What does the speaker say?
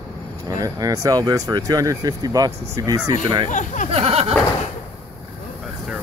I'm gonna sell this for $250 at CBC tonight. That's terrible.